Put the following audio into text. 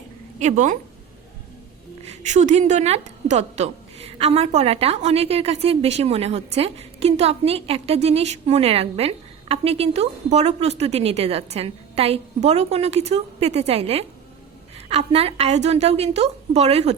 এবং সুধীন্দ্রনাথ দত্ত। আমার পড়াটা অনেকের কাছে বেশি মনে হচ্ছে, কিন্তু আপনি একটা জিনিস মনে রাখবেন, আপনি কিন্তু বড় প্রস্তুতি নিতে যাচ্ছেন, তাই বড় কোনো কিছু পেতে চাইলে আপনার আয়োজনটাও কিন্তু বড়ই হতে।